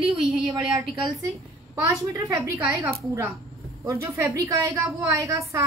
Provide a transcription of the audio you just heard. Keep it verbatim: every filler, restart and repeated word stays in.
हुई है ये वाले आर्टिकल से। पांच मीटर फैब्रिक आएगा पूरा, और जो फैब्रिक आएगा वो आएगा।